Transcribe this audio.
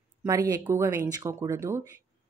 మరి ఎక్కువగా వేయించుకోకూడదు.